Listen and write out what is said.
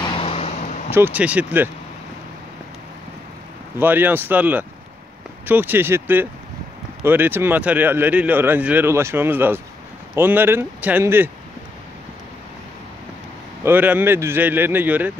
Çok çeşitli varyanslarla, çok çeşitli öğretim materyalleriyle öğrencilere ulaşmamız lazım. Onların kendi öğrenme düzeylerine göre.